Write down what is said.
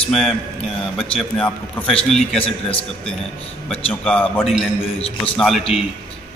इसमें बच्चे अपने आप को प्रोफेशनली कैसे ड्रेस करते हैं, बच्चों का body language, personality.